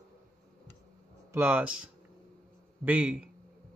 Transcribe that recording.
plus B.